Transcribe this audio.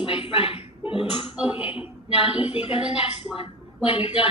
My friend. Okay, now you think of the next one. When you're done.